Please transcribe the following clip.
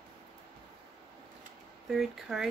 Third card.